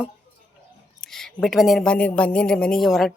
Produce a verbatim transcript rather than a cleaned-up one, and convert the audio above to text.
ಬಿಟ್ಟು ಬಂದೀನಿ. ಬಂದು ಈಗ ಬಂದೀನಿ ರೀ ಮನೆಗೆ ಹೊರಗೆ.